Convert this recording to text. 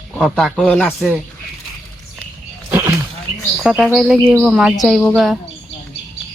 কথা কই আছে। কথা কইলে কি হইব, মাছ যাইব গা।